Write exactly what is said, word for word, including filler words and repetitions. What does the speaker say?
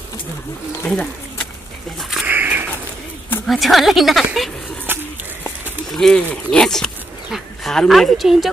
બેસી જા. મજા લઈને. એ મેચ સારું મેચ.